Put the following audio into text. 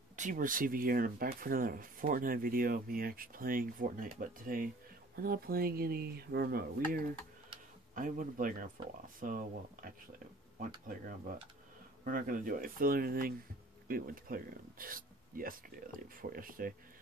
T-Bird TV here, and I'm back for another Fortnite video of me actually playing Fortnite, but today we're not playing any remote. I went to Playground for a while, so, well, actually I went to Playground, but we're not going to do any fill or anything. We went to Playground just yesterday, or the day before yesterday.